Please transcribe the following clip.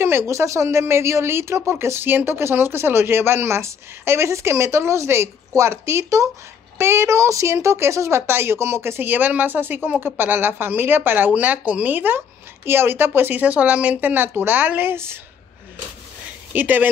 Que me gusta son de medio litro porque siento que son los que se los llevan más. Hay veces que meto los de cuartito, pero siento que esos batallo, como que se llevan más así como que para la familia, para una comida. Y ahorita pues hice solamente naturales. Y te venden.